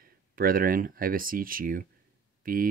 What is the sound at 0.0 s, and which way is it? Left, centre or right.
Speech, right.